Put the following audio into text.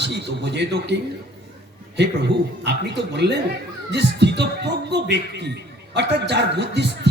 তো বোঝে তো কি? হে প্রভু, আপনি তো বললেন যে স্থিতপ্রজ্ঞ ব্যক্তি, অর্থাৎ যার বুদ্ধি